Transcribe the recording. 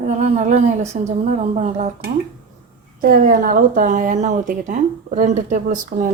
இதெல்லாம் நல்லெண்ணெயில் செஞ்சோம்னா ரொம்ப நல்லாயிருக்கும். தேவையான அளவு எண்ணெய் ஊற்றிக்கிட்டேன். 2 table spoon.